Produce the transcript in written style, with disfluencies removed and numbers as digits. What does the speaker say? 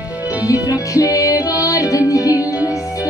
Ifra Klevar den gildeste.